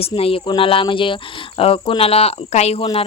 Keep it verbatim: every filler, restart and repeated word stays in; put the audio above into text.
नाही आहे कोणाला, म्हणजे कोणाला काही होणार.